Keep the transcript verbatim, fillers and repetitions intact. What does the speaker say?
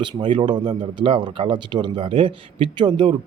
ஸ்மைலோட வந்து அந்த இடத்துல அவர் கலாச்சிட்டு இருந்தார். பிச்சு வந்து ஒரு.